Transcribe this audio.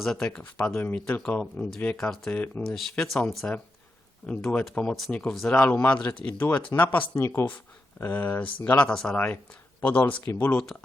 Zetek wpadły mi tylko dwie karty świecące. Duet pomocników z Realu Madryt i duet napastników z Galatasaray, Podolski, Bulut.